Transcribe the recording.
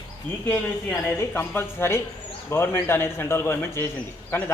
EKYC అనేది compulsory government అనేది central government చేసింది. కానీ.